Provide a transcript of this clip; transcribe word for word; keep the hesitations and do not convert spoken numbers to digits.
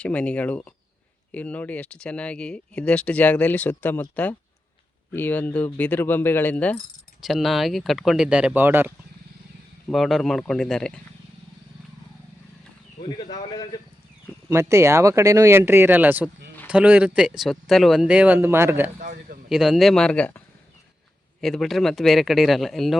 ಮನೆಗಳು. ಇವ್ ನೋಡಿ ಎಷ್ಟು ಚೆನ್ನಾಗಿ ಇದ್ದಷ್ಟು ಜಾಗದಲ್ಲಿ ಸುತ್ತಮುತ್ತ ಈ ಒಂದು ಬಿದಿರು ಬೊಂಬೆಗಳಿಂದ ಚೆನ್ನಾಗಿ ಕಟ್ಕೊಂಡಿದ್ದಾರೆ, ಬಾರ್ಡರ್ ಬಾರ್ಡರ್ ಮಾಡ್ಕೊಂಡಿದ್ದಾರೆ. ಮತ್ತೆ ಯಾವ ಕಡೆನೂ ಎಂಟ್ರಿ ಇರಲ್ಲ, ಸುತ್ತಲೂ ಇರುತ್ತೆ. ಸುತ್ತಲೂ ಒಂದೇ ಒಂದು ಮಾರ್ಗ, ಇದೊಂದೇ ಮಾರ್ಗ. ಇದು ಬಿಟ್ಟರೆ ಮತ್ತೆ ಬೇರೆ ಕಡೆ ಇರಲ್ಲ. ಇಲ್ಲಿ.